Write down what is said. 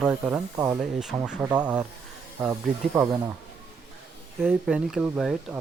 করেন তাহলে এই সমস্যাটা আর বৃদ্ধি পাবে না। এই প্যানিকেল ব্লাইট।